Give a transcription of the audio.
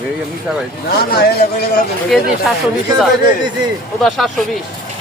KG 720, ওটা 720।